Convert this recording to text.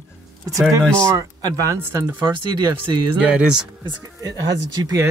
It's a bit more advanced than the first EDFC, isn't it? Yeah, it is. It has a GPS.